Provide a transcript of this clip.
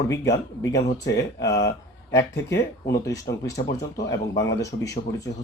বিজ্ঞান হচ্ছে 1 থেকে 29 নং পৃষ্ঠা পর্যন্ত এবং বাংলাদেশ ও বিশ্ব পরিচয়।